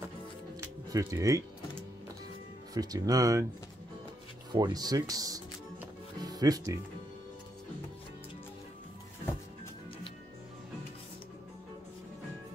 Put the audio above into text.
58, 59, 46, 50.